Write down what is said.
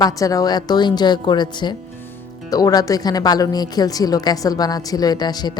বাচ্চারাও এত এনজয় করেছে। তো ওরা তো এখানে বালু নিয়ে খেলছিল, ক্যাসেল বানাচ্ছিল, এটা সেটা।